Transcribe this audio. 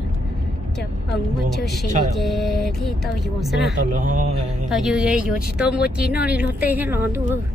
Chả bằng mua chơi xì về thì tao vừa sao nè. Tao vừa vừa chỉ tao mua chỉ nó đi lô tê thế lò đu.